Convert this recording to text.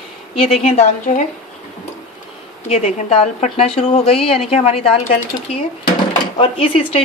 ये देखें दाल जो है, ये देखें दाल फटना शुरू हो गई है, यानी कि हमारी दाल गल चुकी है। और इस स्टेज।